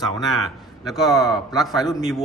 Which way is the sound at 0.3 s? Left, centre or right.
Centre.